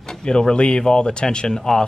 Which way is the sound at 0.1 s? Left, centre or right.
Centre.